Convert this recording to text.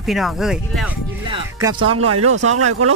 พี่น้องเอ้ย กินแล้ว กินแล้ว เกือบ 200 โล 200 กว่าโล